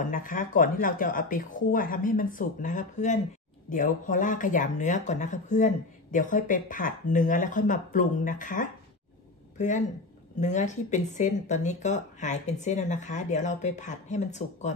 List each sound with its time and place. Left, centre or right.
0.0 s speech: left